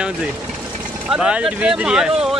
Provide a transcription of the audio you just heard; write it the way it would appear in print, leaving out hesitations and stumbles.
बाजरी बीज रही है।